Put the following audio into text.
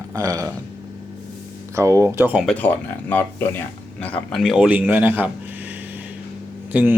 เขาเจ้าของไปถอดนะน็อตตัวเนี้ยนะครับ มันมีO-ring ด้วยนะครับ ซึ่ง